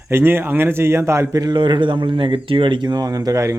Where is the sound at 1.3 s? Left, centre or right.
Right.